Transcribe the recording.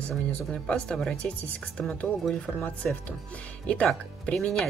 Зубной пасты обратитесь к стоматологу или фармацевту. Итак, применять.